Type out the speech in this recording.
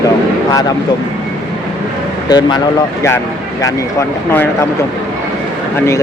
ลองพาท่านผู้ชม เดินมาแล้วเลาะยานนี้ก่อนจักหน่อยนะท่านผู้ชม อันนี้ก็